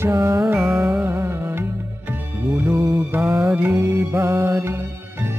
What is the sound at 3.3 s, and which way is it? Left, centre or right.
Music, centre.